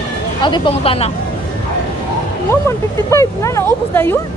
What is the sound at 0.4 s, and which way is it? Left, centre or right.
Speech, centre.